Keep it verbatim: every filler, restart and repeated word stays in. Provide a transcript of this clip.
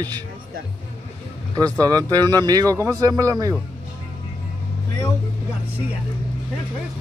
Ahí está. Restaurante de un amigo. ¿Cómo se llama el amigo? Leo García.